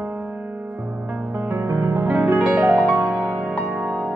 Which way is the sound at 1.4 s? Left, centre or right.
Right.